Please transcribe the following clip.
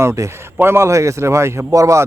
মোটামুটি পয়মাল হয়ে গেছে রে ভাই, বরবাদ।